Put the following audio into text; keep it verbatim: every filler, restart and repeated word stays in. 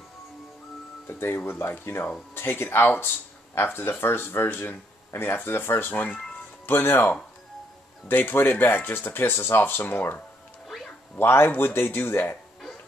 That they would, like, you know, take it out after the first version. I mean, after the first one. But no. They put it back just to piss us off some more. Why would they do that?